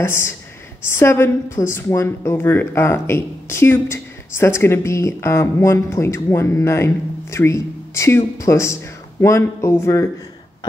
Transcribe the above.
S7 plus 1 over A cubed. So that's going to be 1.1932 plus 1 over